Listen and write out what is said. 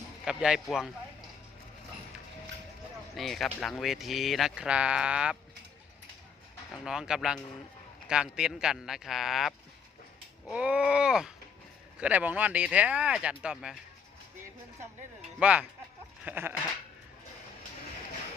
กับยายปวง นี่ครับหลังเวทีนะครับ น้องๆกำลังกางเต็นท์กันนะครับ โอ้ คือได้บอกนอนดีแท้อาจารย์ต้อมไหม ว่า